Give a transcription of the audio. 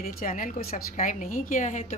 मेरे चैनल को सब्सक्राइब नहीं किया है तो।